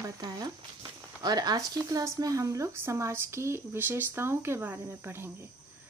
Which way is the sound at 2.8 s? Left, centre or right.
Right.